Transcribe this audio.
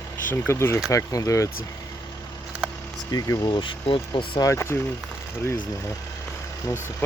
Шинка дуже ефектно дивиться. Скільки було шкод, пасатів різного. Ну,